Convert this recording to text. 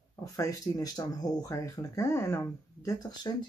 Of 15 is dan hoog eigenlijk, hè? En dan 30 centimeter.